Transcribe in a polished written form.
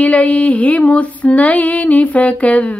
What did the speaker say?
إليهم اثنين.